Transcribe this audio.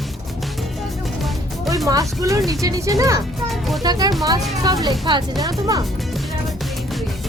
ওই মাছগুলোর নিচে নিচে না কোথাকার মাছ সব লেখা আছে, জানো তো মা?